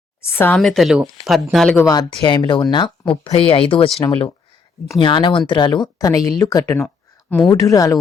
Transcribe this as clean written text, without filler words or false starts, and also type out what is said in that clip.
సామెతలు 14వ అధ్యాయంలో ఉన్న 35 వచనములు. జ్ఞానవంతురాలు తన ఇల్లు కట్టును, మూఢురాలు.